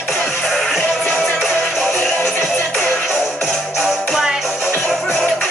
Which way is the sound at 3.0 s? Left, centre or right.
Centre.